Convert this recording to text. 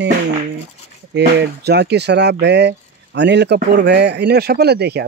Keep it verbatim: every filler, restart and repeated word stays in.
ये जैकी श्रॉफ भए, अनिल कपूर भए, यिनीहरू सबैलाई देखिया।